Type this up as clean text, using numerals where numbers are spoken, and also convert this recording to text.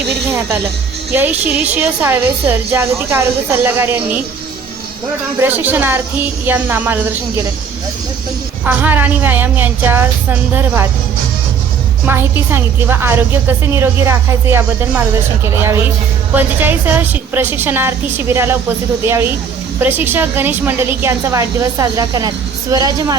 शिबिर घेण्यात आलं. यावेळी शिरीष साळवे सर, जागतिक आरोग्य सल्लागार यांनी प्रशिक्षणार्थी यांना मार्गदर्शन केलं. आहार आणि व्यायाम यांच्या संदर्भात माहिती सांगितली व आरोग्य कसे निरोगी राखायचे याबद्दल मार्गदर्शन केलं. यावेळी 45 प्रशिक्षणार्थी शिबिराला उपस्थित होते. यावेळी प्रशिक्षक गणेश मंडलिक यांचा वाढदिवस साजरा करण्यात स्वराज्य.